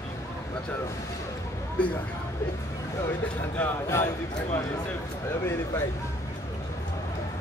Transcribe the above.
Watch out. Bigger. Yo, I mean the bike.